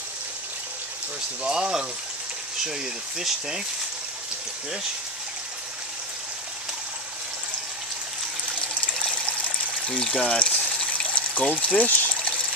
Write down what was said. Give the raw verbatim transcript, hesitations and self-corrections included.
First of all, I'll show you the fish tank with the fish. We've got goldfish.